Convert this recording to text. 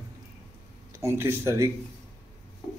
29 ତାରିଖ।